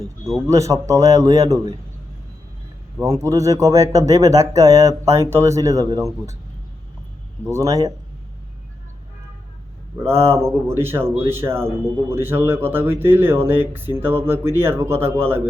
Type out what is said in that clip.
ডুবলে সব তলায় লইয়া ডুবে। রংপুরে যে কবে একটা দেবে ধাক্কা, পানির তলে চলে যাবে রংপুর, বোঝো না হিয়া? বড়া মগো বরিশাল, বরিশাল মগো বরিশাল লয়ে কথা কইতে হইলে অনেক চিন্তা ভাবনা করি আর কথা কোয়া লাগবে।